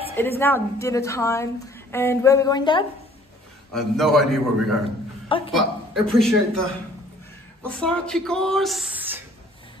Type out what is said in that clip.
It is now dinner time, and where are we going, Dad? I have no idea where we're going. Okay. But I appreciate the Versace course.